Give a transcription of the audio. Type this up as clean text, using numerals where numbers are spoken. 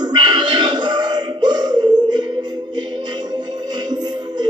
Rattle away.